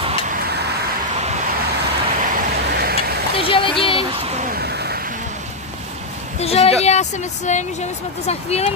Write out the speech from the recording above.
Takže lidi, já si myslím, že my jsme to za chvíli.